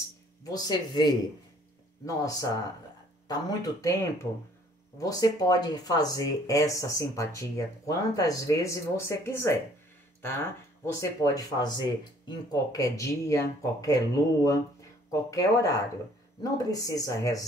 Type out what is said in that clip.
Você vê, nossa, tá muito tempo, você pode fazer essa simpatia quantas vezes você quiser, tá? Você pode fazer em qualquer dia, qualquer lua, qualquer horário. Não precisa rezar.